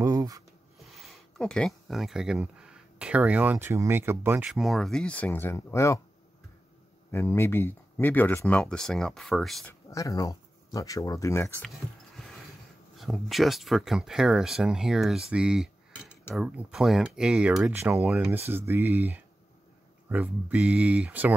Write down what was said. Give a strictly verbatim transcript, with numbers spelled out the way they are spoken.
Move. Okay, I think I can carry on to make a bunch more of these things, and well, and maybe maybe I'll just mount this thing up first. I don't know. Not sure what I'll do next. So just for comparison, here is the uh, Plan A original one, and this is the Rev B, somewhere.